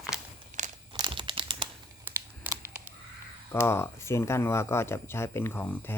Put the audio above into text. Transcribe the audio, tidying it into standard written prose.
ก็ซีลก้านวัวก็จะใช้เป็นของแท้